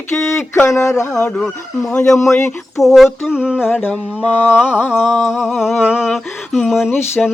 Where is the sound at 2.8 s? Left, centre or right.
Centre.